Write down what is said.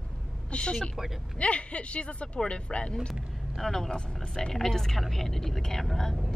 I'm so supportive. She's a supportive friend. I don't know what else I'm gonna say. I just kind of handed you the camera.